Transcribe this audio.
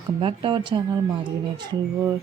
Welcome back to our channel Madhavi Natural World.